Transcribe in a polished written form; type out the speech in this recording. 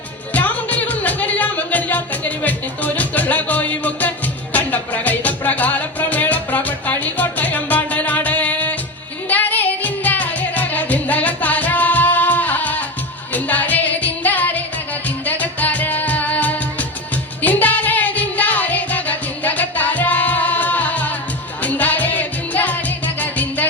രാമങ്കരി കുന്നങ്കരി രാമങ്കരി ചാത്തങ്കരി വെട്ടിത്തൂരത്തുള്ള കോയിമുക്ക് കണ്ടപ്ര കൈതപ്ര കാലപ്ര മേളപ്ര പട്ടാഴി കോട്ടയം പാണ്ടനാട്. തിന്താരേ തിന്താരേ തക തിന്തകത്താരാ. തിന്താരേ തിന്താരേ തക തിന്തകത്താരാ. തിന്താരേ തിന്താരേ തക തിന്തകത്താരാ. തിന്താരേ തിന്താരേ തക. തിന്ത.